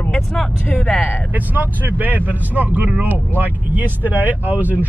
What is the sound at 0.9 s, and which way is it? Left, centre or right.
Speech, left.